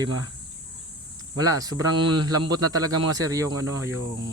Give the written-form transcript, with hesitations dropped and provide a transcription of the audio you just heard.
Wala, sobrang lambot na talaga mga sir yung ano, yung